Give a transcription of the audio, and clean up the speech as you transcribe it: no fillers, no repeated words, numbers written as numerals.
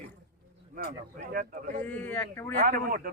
না না, এই একটা বুড়ি, একটা বুড়ি।